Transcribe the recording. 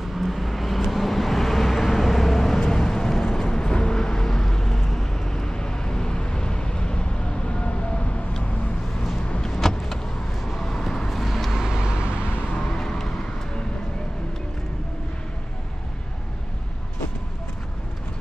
(no speech)